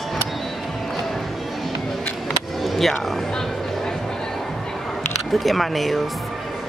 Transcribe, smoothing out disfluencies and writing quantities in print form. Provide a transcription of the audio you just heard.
Y'all, look at my nails.